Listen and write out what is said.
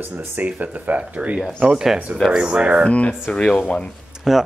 In the safe at the factory. Yes. Okay. It's a very rare. That's the real one. Yeah.